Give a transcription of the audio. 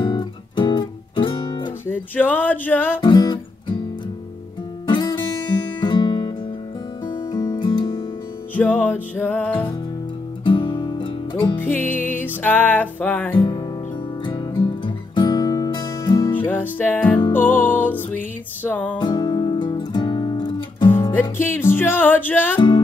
I said, Georgia, Georgia, no peace I find, just an old sweet song that keeps Georgia.